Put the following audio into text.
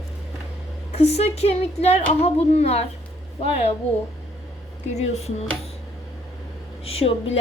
Kısa kemikler aha bunlar. Var ya bu. Görüyorsunuz. Şu.